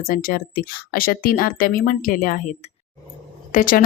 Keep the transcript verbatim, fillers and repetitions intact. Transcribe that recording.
महाराजांची आरती, अशा तीन आरत्या मी म्हटलेल्या आहेत. त्याच्या.